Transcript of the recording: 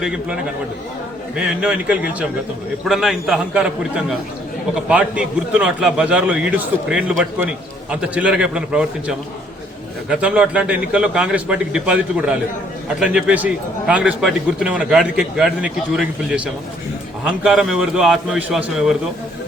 ఊరేగింపులోనే కనబడ్డది. మేము ఎన్నో ఎన్నికలు గెలిచాం గతంలో. ఎప్పుడన్నా ఇంత అహంకారపూరితంగా ఒక పార్టీ గుర్తును అట్లా బజార్లో ఈడుస్తూ క్రేన్లు పట్టుకొని అంత చిల్లరగా ఎప్పుడన్నా ప్రవర్తించామా? గతంలో అట్లాంటి ఎన్నికల్లో కాంగ్రెస్ పార్టీకి డిపాజిట్లు కూడా రాలేదు. అట్లని చెప్పేసి కాంగ్రెస్ పార్టీ గుర్తునేమన్నా గాడిదనెక్కి ఊరేగింపులు చేశామా? అహంకారం ఎవరిదో, ఆత్మవిశ్వాసం ఎవరిదో.